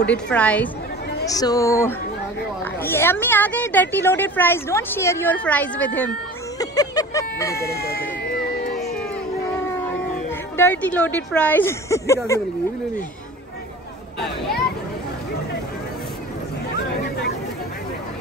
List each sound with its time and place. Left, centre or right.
0.0 s a woman's voice: centre
7.9 s a sound: left
9.5 s speech: centre